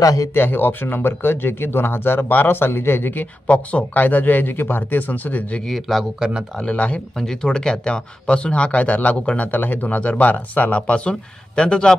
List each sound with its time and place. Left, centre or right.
0.3 s speech: left
3.4 s speech: left
5.7 s speech: centre
6.1 s speech: centre
6.6 s speech: left